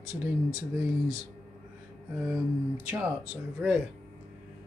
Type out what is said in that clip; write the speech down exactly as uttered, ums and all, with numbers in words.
Into these um, charts over here.